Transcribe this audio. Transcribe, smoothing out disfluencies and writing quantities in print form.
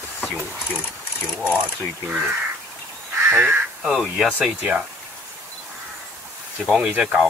上上上挖水边的，彼鳄鱼较细只，是讲伊这狗。